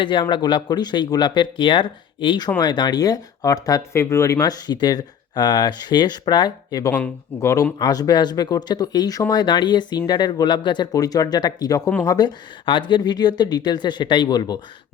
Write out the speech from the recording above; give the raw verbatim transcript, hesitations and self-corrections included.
যে আমরা গোলাপ করি সেই গোলাপের কেয়ার এই সময় দাঁড়িয়ে, অর্থাৎ ফেব্রুয়ারি মাস, শীতের শেষ প্রায় এবং গরম আসবে আসবে করছে, তো এই সময় দাঁড়িয়ে সিন্ডারের গোলাপ গাছের পরিচর্যাটা কীরকম হবে আজকের ভিডিওতে ডিটেলসে সেটাই বলবো।